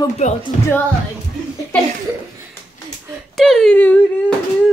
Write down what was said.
About to die.